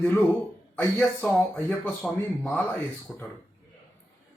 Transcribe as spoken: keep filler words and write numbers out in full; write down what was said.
అయ్య స్వా అయ్యప్ప స్వామి మాల వేసుకుంటారు.